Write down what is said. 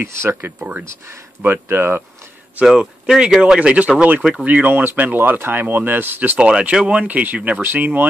Circuit boards. But so there you go. Like I say, just a really quick review. Don't want to spend a lot of time on this. Just thought I'd show one in case you've never seen one.